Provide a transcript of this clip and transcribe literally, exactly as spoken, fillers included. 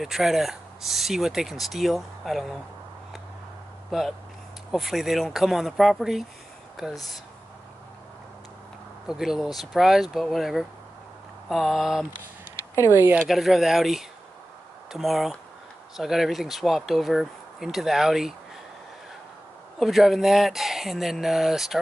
To try to see what they can steal. I don't know. But hopefully they don't come on the property, 'cause they'll get a little surprised, but whatever. Um, anyway, yeah, I gotta drive the Audi tomorrow. So I got everything swapped over into the Audi. I'll be driving that and then, uh, start.